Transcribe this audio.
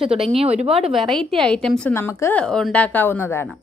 തുടങ്ങിയ ഒരുപാട് variety items നമുക്ക് ഉണ്ടാക്കാവുന്നതാണ്.